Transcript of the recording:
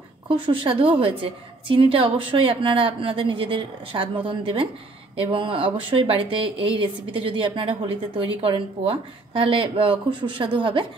খুব সুস্বাদুও হয়েছে। চিনিটা অবশ্যই আপনারা আপনাদের নিজেদের স্বাদ মতন দেবেন এবং অবশ্যই বাড়িতে এই রেসিপিতে যদি আপনারা হোলিতে তৈরি করেন পোয়া, তাহলে খুব সুস্বাদু হবে।